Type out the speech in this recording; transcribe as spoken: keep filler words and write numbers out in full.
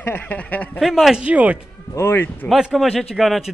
Tem mais de oito. Oito. Mas como a gente garante